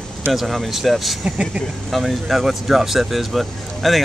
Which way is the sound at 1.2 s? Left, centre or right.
Centre.